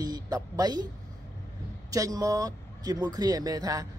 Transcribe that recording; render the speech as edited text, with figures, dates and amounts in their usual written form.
13ចេញមកជាមួយគ្នាមានថា។